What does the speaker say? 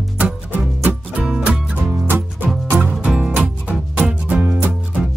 (no speech)